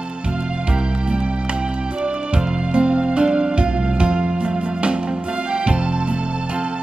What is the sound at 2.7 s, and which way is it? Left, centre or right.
Music, right.